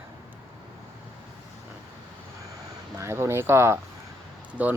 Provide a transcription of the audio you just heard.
ไม้พวกนี้ก็ โดน